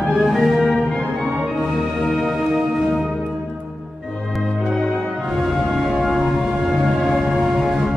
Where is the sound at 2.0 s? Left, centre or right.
Centre.